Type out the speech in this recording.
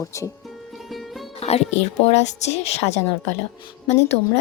করছি। আর এরপর আসছে সাজানোর পালা। মানে তোমরা।